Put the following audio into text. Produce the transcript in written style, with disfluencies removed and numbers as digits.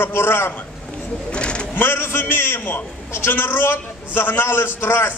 Прапорами. Ми розуміємо, що народ загнали в страсть.